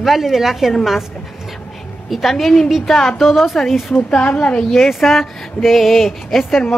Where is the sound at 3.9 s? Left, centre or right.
Left.